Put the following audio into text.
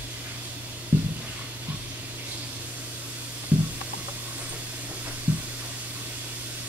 (no speech)